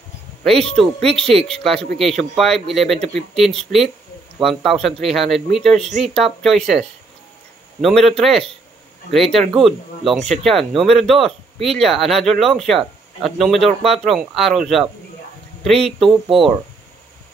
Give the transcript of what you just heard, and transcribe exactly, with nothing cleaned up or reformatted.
Race two, pick six, classification five, eleven to fifteen split, one thousand three hundred meters, three top choices. Numero three, Greater Good, long shot yan. Numero two, Pilya, another long shot. At numero four, Arrows Up. three, two, four.